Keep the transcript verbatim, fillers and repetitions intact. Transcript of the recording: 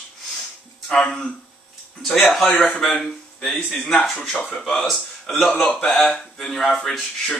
Um, so yeah, highly recommend these, these natural chocolate bars. A lot, lot better than your average sugar.